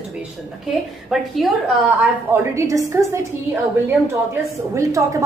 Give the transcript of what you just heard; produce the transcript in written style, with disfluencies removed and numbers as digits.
Situation. Okay, but here I've already discussed that he, William Douglas, will talk about.